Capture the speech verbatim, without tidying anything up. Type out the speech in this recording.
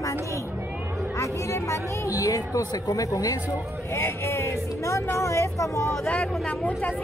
Maní. Ají de maní. ¿Y esto se come con eso? Eh, eh, si no, no, es como dar una mucha.